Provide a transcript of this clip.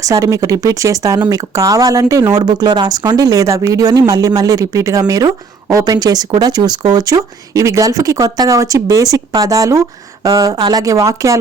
ఒకసారి మీకు రిపీట్ చేస్తాను. మీకు కావాలంటే నోట్బుక్లో రాసుకోండి, లేదా వీడియోని మళ్ళీ మళ్ళీ రిపీట్గా మీరు ఓపెన్ చేసి కూడా చూసుకోవచ్చు. ఇవి గల్ఫ్కి కొత్తగా వచ్చి బేసిక్ పదాలు, అలాగే వాక్యాలు.